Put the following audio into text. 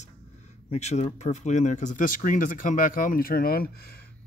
Make sure they're perfectly in there, because if this screen doesn't come back on when you turn it on,